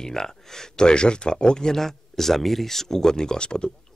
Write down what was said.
To je žrtva ognjena za miris ugodni Gospodu.